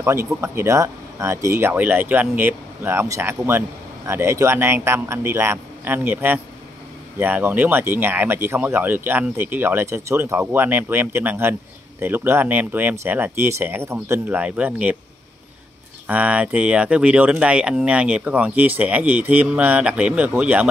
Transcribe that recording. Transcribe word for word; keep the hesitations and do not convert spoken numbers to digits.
Có những phút mắc gì đó à, chị gọi lại cho anh Nghiệp là ông xã của mình, à, để cho anh an tâm anh đi làm, anh Nghiệp ha. Và còn nếu mà chị ngại mà chị không có gọi được cho anh thì cứ gọi lại cho số điện thoại của anh em tụi em trên màn hình, thì lúc đó anh em tụi em sẽ là chia sẻ cái thông tin lại với anh Nghiệp. À, thì cái video đến đây anh Nghiệp có còn chia sẻ gì thêm đặc điểm của vợ mình?